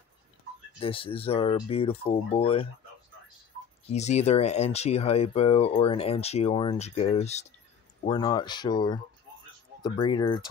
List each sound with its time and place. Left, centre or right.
0.7 s speech: left
3.9 s speech: left